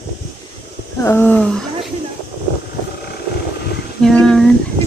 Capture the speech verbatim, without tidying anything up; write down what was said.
Oh. Yan.